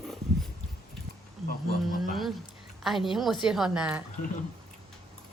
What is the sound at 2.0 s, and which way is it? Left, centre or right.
A woman's voice, centre.